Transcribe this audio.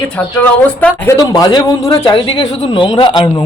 ছাদটার অবস্থা একদম বাজে বন্ধুরা, চারিদিকে শুধু নোংরা আর নোংরা।